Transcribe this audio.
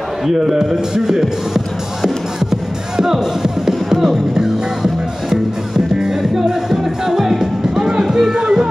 Yeah, let's do this. Oh, oh. Let's go, let's go, let's go. Wait. All right, B-boy.